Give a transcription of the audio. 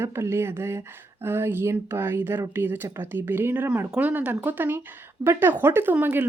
ಪಲ್ಯ ಅದ, ಏನಪ್ಪ ಇದ ರೊಟ್ಟಿ, ಇದು ಚಪಾತಿ, ಬೇರೆ ಏನಾರ ಮಾಡ್ಕೊಳ್ಳೋಣ ಅಂತ ಅನ್ಕೋತಾನೆ. ಬಟ್ ಹೊಟ್ಟೆ ತುಂಬಂಗಿಲ್ಲ.